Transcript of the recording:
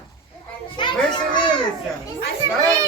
Веселилися. Так?